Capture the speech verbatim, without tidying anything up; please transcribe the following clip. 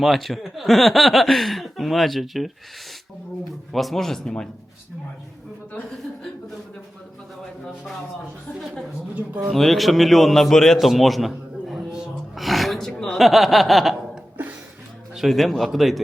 Мачо. Мачо, чуєш? Вас можна знімати? Снимать. Ми потім, потім будемо подавати на права. Мы будем Ну, якщо мільйон набере, то можна. Мільйончик надо. Що, йдемо? А куди йти?